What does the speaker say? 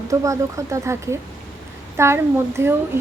বাধ্যবাধকতা থাকে, তার মধ্যেও।